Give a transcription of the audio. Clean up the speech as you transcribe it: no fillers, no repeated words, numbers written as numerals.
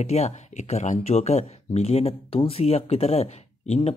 හිටියා එක රංචුවක මිලියන 300ක් විතර ඉන්න.